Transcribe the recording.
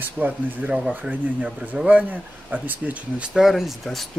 Бесплатное здравоохранение, образование, обеспеченную старость, доступность.